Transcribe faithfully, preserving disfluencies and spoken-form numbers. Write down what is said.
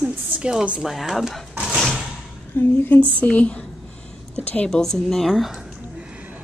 Skills lab. And you can see the tables in there.